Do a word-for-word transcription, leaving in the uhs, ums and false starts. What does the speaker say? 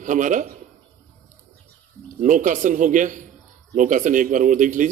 हमारा नौकासन हो गया। नौकासन एक बार और देख लीजिए।